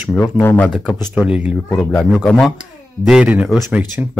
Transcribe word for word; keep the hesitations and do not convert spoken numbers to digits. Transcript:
Normalde kapasitörle ilgili bir problem yok ama değerini ölçmek için.